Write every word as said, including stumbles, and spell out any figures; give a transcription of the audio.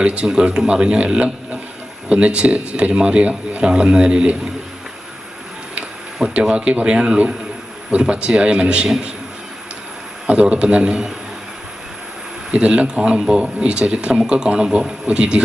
കളിച്ചും കേട്ടും അറിഞ്ഞും എല്ലാം ഒന്നിച്ച് പെരുമാറിയ ഒരാളെന്ന നിലയിൽ ഒറ്റ വാക്കേ പറയാനുള്ളൂ, ഒരു പച്ചയായ മനുഷ്യൻ. അതോടൊപ്പം തന്നെ ഇതെല്ലാം കാണുമ്പോൾ, ഈ ചരിത്രമൊക്കെ കാണുമ്പോൾ ഒരു ഇതിഹാസം.